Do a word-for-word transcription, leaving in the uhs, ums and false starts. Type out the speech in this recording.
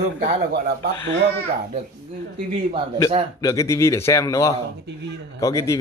Cái là gọi là bát đũa với cả được cái tivi mà để xem. được, Được cái tivi để xem đúng không? Có cái tivi. Có cái tivi.